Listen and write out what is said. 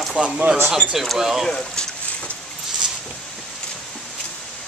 Flopping around too well. Good.